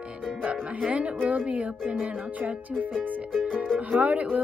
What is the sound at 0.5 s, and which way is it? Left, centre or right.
Speech, right.